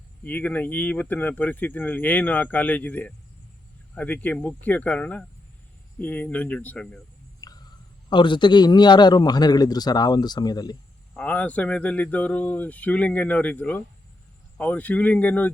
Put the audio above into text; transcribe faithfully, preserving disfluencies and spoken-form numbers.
ಈಗಿನ ಈ ಇವತ್ತಿನ ಪರಿಸ್ಥಿತಿನಲ್ಲಿ ಏನು ಆ ಕಾಲೇಜಿದೆ, ಅದಕ್ಕೆ ಮುಖ್ಯ ಕಾರಣ ಈ ನಂಜುಂಡಸ್ವಾಮಿಯವರು. ಅವ್ರ ಜೊತೆಗೆ ಇನ್ಯಾರು ಮಹನೀಯರುಗಳಿದ್ರು ಸರ್ ಆ ಒಂದು ಸಮಯದಲ್ಲಿ? ಆ ಸಮಯದಲ್ಲಿದ್ದವರು ಶಿವಲಿಂಗಯ್ಯನವರಿದ್ದರು. ಅವರು ಶಿವಲಿಂಗಯ್ಯನವರು.